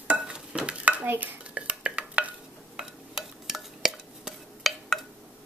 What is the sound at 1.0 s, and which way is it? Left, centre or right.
Dishes, right.